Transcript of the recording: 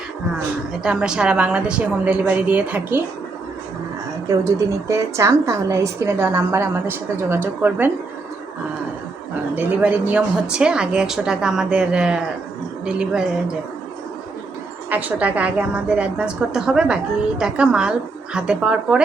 এটা আমরা সারা বাংলাদেশে হোম ডেলিভারি দিয়ে থাকি। কেউ যদি নিতে চান তাহলে স্ক্রিনে দেওয়া নাম্বারে আমাদের সাথে যোগাযোগ করবেন। ডেলিভারির নিয়ম হচ্ছে আগে 100 টাকা আমাদের ডেলিভারি, 100 টাকা আগে আমাদের অ্যাডভান্স করতে হবে, বাকি টাকা মাল হাতে পাওয়ার পরে।